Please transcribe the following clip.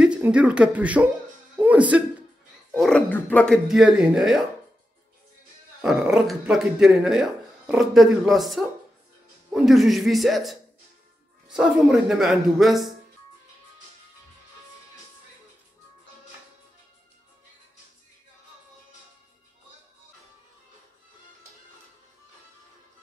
نديرو ال capuchon ونسد ونرد ال plaquette ديالي هنايا. نرد ال plaquette ديالي هنايا، نرد هذه لبلاصتها وندير جوج فيسات. صافي مريضنا ما عنده باس.